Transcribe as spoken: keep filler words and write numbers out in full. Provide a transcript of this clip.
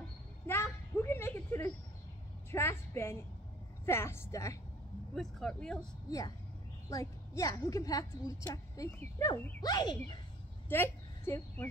Now, who can make it to the trash bin faster? With cartwheels? Yeah. Like, yeah, who can pass the trash bin? No, Lainey! Three, two, one.